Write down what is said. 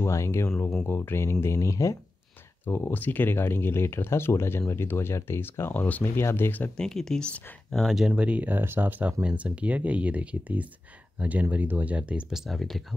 आएंगे उन लोगों को ट्रेनिंग देनी है। तो उसी के रिगार्डिंग ये लेटर था 16 जनवरी 2023 का, और उसमें भी आप देख सकते हैं कि 30 जनवरी साफ साफ मेंशन किया गया। ये देखिए 30 जनवरी 2023 प्रस्तावित लिखा।